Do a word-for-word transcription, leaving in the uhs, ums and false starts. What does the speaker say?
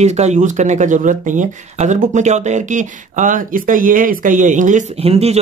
चीज का यूज करने का जरूरत नहीं है। अदर बुक में क्या होता है यार कि आ, इसका ये है, इसका ये है, इंग्लिश हिंदी जो।